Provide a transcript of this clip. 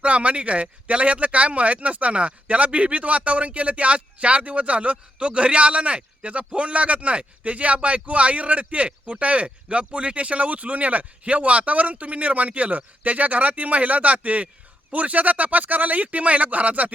प्रामाणिक आहे, त्याला ह्यातलं काय माहीत नसताना त्याला भीभीत वातावरण केलं. ते आज 4 दिवस झालं तो घरी आला नाही, त्याचा फोन लागत नाही, त्याची बायको आई रडते, कुठं आहे पोलीस स्टेशनला उचलून नेला. हे वातावरण तुम्ही निर्माण केलं. त्याच्या घरात ती महिला जाते, पुरुषाचा तपास करायला एकटी महिला घरात जाते.